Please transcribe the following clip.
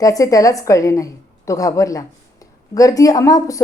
त्याचे त्यालाच कळले नाही. तो घाबरला. गर्दी अमाप.